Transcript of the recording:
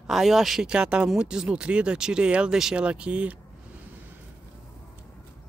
Aí eu achei que ela tava muito desnutrida, tirei ela, deixei ela aqui.